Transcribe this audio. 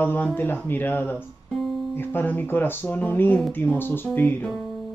Ante las miradas, es para mi corazón un íntimo suspiro.